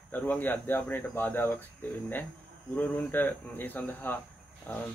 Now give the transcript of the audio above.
දරුවන්ගේ අධ්‍යාපනයට බාධාවක් සිද්ධ වෙන්නේ නැහැ. ගුරුවරුන්ට ඒ සඳහා.